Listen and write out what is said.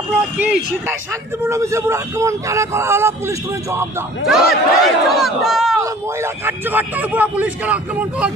কি শান্তিপূর্ণ মিছিলের উপর আক্রমণ কেন করা হলো? পুলিশ তুমি জবাব দাও। মহিলা কার্যকর্তার উপর পুলিশ কেন আক্রমণ করা?